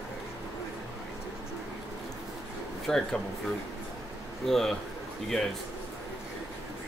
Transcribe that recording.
Try a couple fruit. Ugh, you guys.